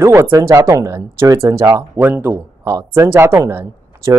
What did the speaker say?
如果增加动能，就会增加温度。好，增加动能就会。